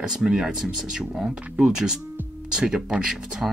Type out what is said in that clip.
as many items as you want. It will just take a bunch of time.